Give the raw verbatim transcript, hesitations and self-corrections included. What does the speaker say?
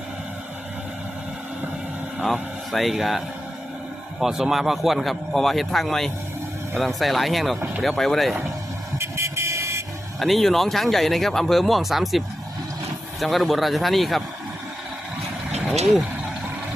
เอาใส่กะ พอสมมาพระควรครับเพราะว่าเฮ็ดทางใหม่ ก็ต้องใส่หลายแห้งดอกเดี๋ยวไปว่าได้ อันนี้อยู่หนองช้างใหญ่นะครับอำเภอม่วง สามสิบ จังหวัดอุบลราชธานีครับ โอ้